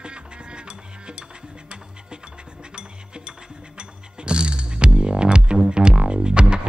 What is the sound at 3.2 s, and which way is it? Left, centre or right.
Music, right.